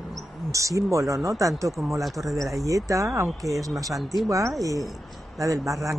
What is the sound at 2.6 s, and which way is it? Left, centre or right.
Speech, right.